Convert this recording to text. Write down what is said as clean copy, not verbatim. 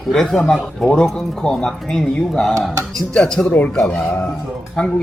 그래서 막 도로 끊고 막 한 이유가 진짜 쳐들어올까봐. 한국.